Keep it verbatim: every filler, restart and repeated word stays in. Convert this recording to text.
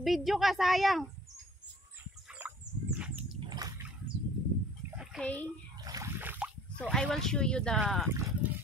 Video ka, sayang. Okay. So I will show you the.